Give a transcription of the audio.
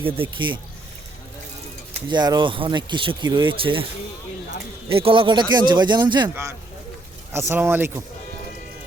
দেখি যে আরো অনেক কৃষকই রয়েছে। এই কলা কটা কি আনছে ভাই জানাচ্ছেন? আসসালামু আলাইকুম।